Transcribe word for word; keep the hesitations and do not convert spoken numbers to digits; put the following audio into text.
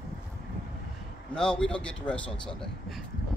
No, we don't get to rest on Sunday.